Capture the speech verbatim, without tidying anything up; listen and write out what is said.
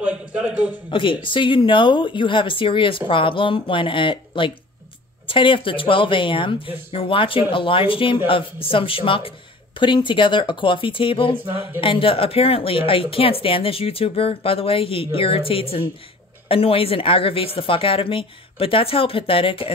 Like, it's gotta go through this. Okay, so you know you have a serious problem when at like ten after twelve A M you're watching a live stream of some schmuck putting together a coffee table. And uh, apparently, I can't stand this YouTuber, by the way. He irritates and annoys and aggravates the fuck out of me. But that's how pathetic